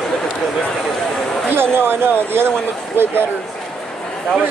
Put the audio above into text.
Yeah, no, I know. The other one looks way better.